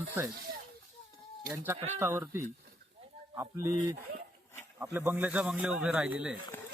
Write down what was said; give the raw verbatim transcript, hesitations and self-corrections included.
आहेत, यांच्या कष्टावरती आपली आपले बंगल्याच्या बंगले उभे राहिलेले आहेत.